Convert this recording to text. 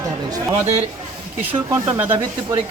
আমাদের কিশোর কণ্ঠ মেধাবৃত্তি পরীক্ষা।